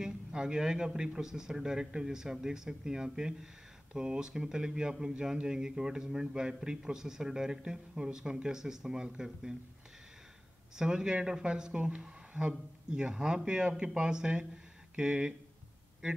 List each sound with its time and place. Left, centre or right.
0.0 s speech: centre
10.8 s speech: centre